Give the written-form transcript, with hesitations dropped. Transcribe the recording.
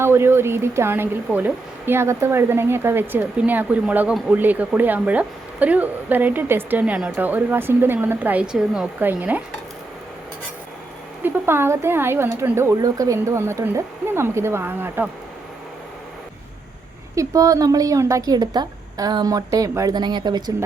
ഒരു രീതിക്കാണെങ്കിൽ പോലും ഈ അകത്ത് വഴുതനങ്ങയൊക്കെ വെച്ച് പിന്നെ ആ കുരുമുളകും ഉള്ളിയൊക്കെ കൂടി ആകുമ്പോൾ ഒരു വെറൈറ്റി ടേസ്റ്റ് തന്നെയാണ് കേട്ടോ. ഒരു പ്രാവശ്യമെങ്കിലും നിങ്ങളൊന്ന് ട്രൈ ചെയ്ത് നോക്കുക ഇങ്ങനെ. ഇതിപ്പോൾ പാകത്തിനായി വന്നിട്ടുണ്ട്, ഉള്ളിയൊക്കെ വെന്ത് വന്നിട്ടുണ്ട്. ഇനി നമുക്കിത് വാങ്ങാം കേട്ടോ. ഇപ്പോൾ നമ്മൾ ഈ ഉണ്ടാക്കിയെടുത്ത മുട്ടയും വഴുതനങ്ങയൊക്കെ വെച്ചുണ്ടാക്കിയ.